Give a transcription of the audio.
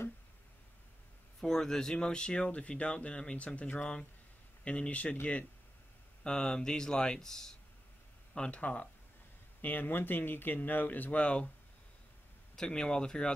For the ZumoShield. If you don't, then that means something's wrong. And then you should get these lights on top. And one thing you can note as well, it took me a while to figure out